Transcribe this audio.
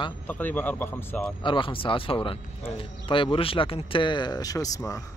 تقريبا 4-5 ساعات. 4-5 ساعات فورا. إيه. طيب ورجلك انت شو اسمها؟